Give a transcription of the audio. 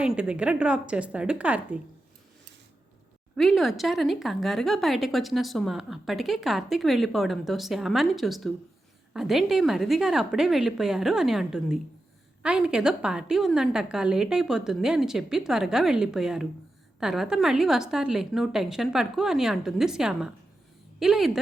ఇంటి దగ్గర డ్రాప్ చేస్తాడు కార్తీక్. వీళ్ళు వచ్చారని కంగారుగా బయటకు వచ్చిన సుమ అప్పటికే కార్తీక్ వెళ్ళిపోవడంతో శ్యామాన్ని చూస్తూ, అదేంటి మరిది గారు అప్పుడే వెళ్ళిపోయారు అని అంటుంది. ఆయనకేదో పార్టీ ఉందంటక్క, లేట్ అయిపోతుంది అని చెప్పి త్వరగా వెళ్ళిపోయారు. తర్వాత మళ్ళీ వస్తారులే, నువ్వు టెన్షన్ పడకు అని అంటుంది శ్యామ. ఇలా ఇద్దరు.